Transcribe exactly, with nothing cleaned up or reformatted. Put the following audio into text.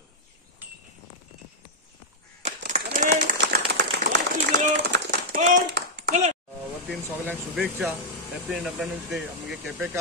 वतीन सगल्यांक शुभेच्छा. Happy independence day. आमगे केपेकार.